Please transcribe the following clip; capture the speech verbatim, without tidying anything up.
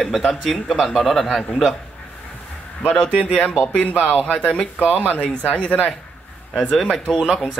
Bảy tám chín, các bạn vào đó đặt hàng cũng được. Và đầu tiên thì em bỏ pin vào hai tay mic có màn hình sáng như thế này. Ở dưới mạch thu nó cũng sẽ.